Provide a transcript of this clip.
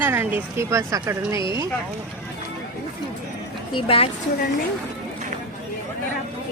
అండి స్లీపర్స్ అక్కడ ఉన్నాయి. ఈ బ్యాగ్స్ చూడండి.